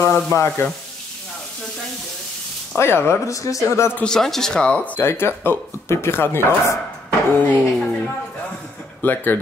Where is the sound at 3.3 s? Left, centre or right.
Left.